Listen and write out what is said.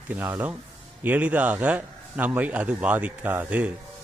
எளிதாக நம்மை அது பாதிக்காது.